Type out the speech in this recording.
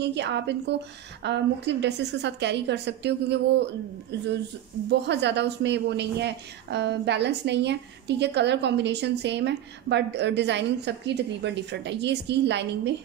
है कि आप इनको मुख्तलिफ ड्रेसेस के साथ कैरी कर सकते हो, क्योंकि वो बहुत ज़्यादा उसमें वो नहीं है, बैलेंस नहीं है, ठीक है। Colour combination same है बट डिज़ाइनिंग सबकी तकरीबन डिफरेंट है। ये इसकी लाइनिंग में।